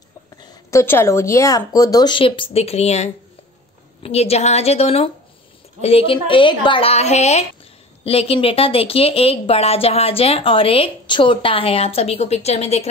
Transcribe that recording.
तो चलो, ये आपको दो शिप्स दिख रही हैं, ये जहाज है दोनों, लेकिन एक बड़ा है। लेकिन बेटा देखिए, एक बड़ा जहाज है और एक छोटा है। आप सभी को पिक्चर में दिख रहा।